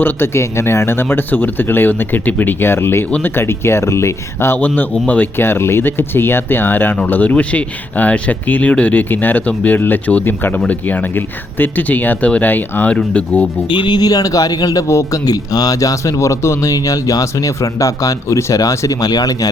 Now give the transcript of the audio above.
പുറത്തൊക്കെ എങ്ങനെയാണ് നമ്മുടെ സുഹൃത്തുക്കളെ ഒന്ന് കെട്ടിപ്പിടിക്കാറില്ലേ, ഒന്ന് കടിക്കാറില്ലേ, ഒന്ന് ഉമ്മ വയ്ക്കാറില്ലേ? ഇതൊക്കെ ചെയ്യാത്ത ആരാണുള്ളത്? ഒരുപക്ഷെ ഷക്കീലയുടെ ഒരു കിന്നാരത്തുമ്പികളുടെ ചോദ്യം കടമെടുക്കുകയാണെങ്കിൽ തെറ്റ് ചെയ്യാത്തവരായി ആരുണ്ട് ഗോപു? ഈ രീതിയിലാണ് കാര്യങ്ങളുടെ പോക്കെങ്കിൽ ജാസ്മിൻ പുറത്തു വന്നു കഴിഞ്ഞാൽ ജാസ്മിനെ ഫ്രണ്ടാക്കാൻ ഒരു ശരാശരി മലയാളി.